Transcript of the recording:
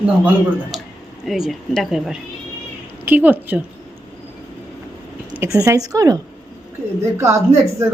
না, ভালো করে দেখো। এই যে দেখো, এবার কি করছো? এক্সারসাইজ করো। দেখ, কাজ নেই, এক্সারসাইজ।